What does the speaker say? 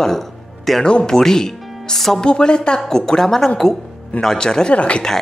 ତେଣୁ ବୁଢ଼ୀ ସବୁବେଳେ ତା କୁକୁଡ଼ାମାନଙ୍କୁ ନଜରରେ ରଖିଥାଏ।